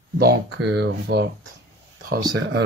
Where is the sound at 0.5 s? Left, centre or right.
Right.